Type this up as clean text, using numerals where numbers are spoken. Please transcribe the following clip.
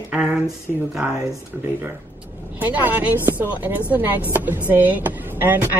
And see you guys later. Hey guys, so it is the next day and I